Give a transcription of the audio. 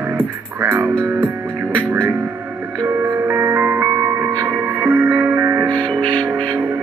Crowd, would you agree? It's over. It's over. It's so, so, so.